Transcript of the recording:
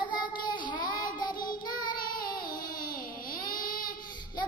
लगा के हैदरी नारे।